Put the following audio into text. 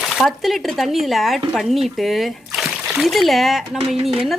10 litre தண்ணி இதில் add பண்ணிவிட்டு இதில் நம்ம இனி என்ன